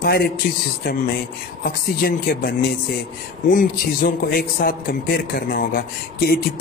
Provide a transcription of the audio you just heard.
Respiratory system में oxygen के बनने से उन चीज़ों को एक साथ कंपेयर करना होगा कि ATP।